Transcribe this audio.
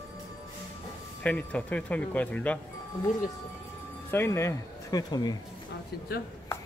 팬히터 토요토미 거야 둘 다? 모르겠어. 써있네, 토요토미. 아, 진짜?